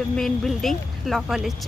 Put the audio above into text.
Main building law कॉलेजचे.